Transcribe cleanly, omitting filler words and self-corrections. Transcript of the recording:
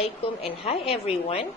Assalamualaikum and hi everyone.